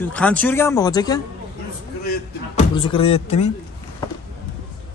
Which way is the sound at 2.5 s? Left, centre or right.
Centre.